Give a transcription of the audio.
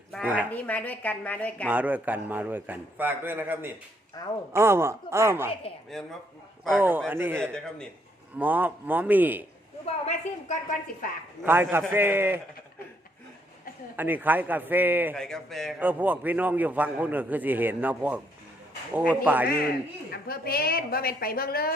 มาวันนี้มาด้วยกันมาด้วยกัน มาด้วยกันมาด้วยกัน ฝากด้วยนะครับนี่ เอา เออมาเออมา แม่นมาฝาก โอ้ กาแฟ อันนี้ เสด็จนะครับนี่ หมอมี่ คือบอกมาซิมก่อนก่อนสิฝาก ขายกาแฟ อันนี้ขายกาแฟ ขายกาแฟครับ เออพวกพี่น้องอยู่ฝั่งพวกนั้นคือสิเห็นเนาะพวก โอ้ป่ายืน อำเภอเพชรบ่แม่นไปเมืองเล